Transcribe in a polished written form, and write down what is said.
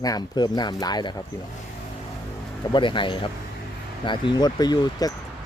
น้ำเพิ่มน้ำหลายแล้วครับพี่น้อง ก็บ่ได้ให้ครับ นาทีงดไปอยู่จัก